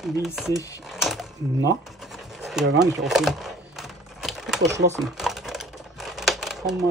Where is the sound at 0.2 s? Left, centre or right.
Centre.